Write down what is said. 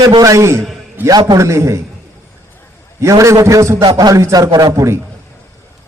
बोराई या पडली है. एवढे गोठे सुद्धा पहाल विचार करा पुढे.